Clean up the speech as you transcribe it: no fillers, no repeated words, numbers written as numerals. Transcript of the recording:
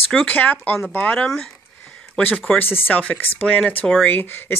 Screw cap on the bottom, which of course is self-explanatory. It